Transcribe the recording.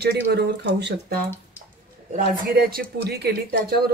खिचडी बरोबर खाऊ शकता, राजगिऱ्याची पुरी केली त्याच्याबरोबर.